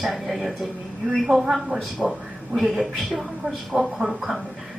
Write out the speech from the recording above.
아니라 여전히 유효한 것이고 우리에게 필요한 것이고 거룩한 것.